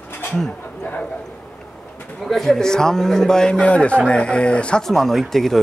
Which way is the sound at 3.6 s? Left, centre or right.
Left.